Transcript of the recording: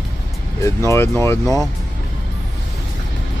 1, 1, 1.